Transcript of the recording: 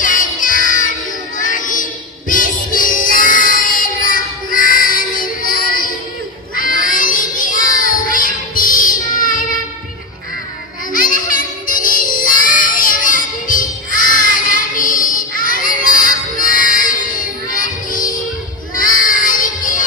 Bismillahirrahmanirrahim. Maliki yawmiddin. Alhamdulillahi rabbil alamin. Arrahmanirrahim. Maliki.